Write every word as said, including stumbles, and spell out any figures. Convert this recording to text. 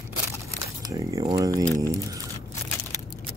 So you get one of these.